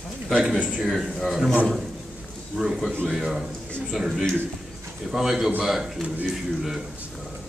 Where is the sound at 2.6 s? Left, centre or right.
Centre.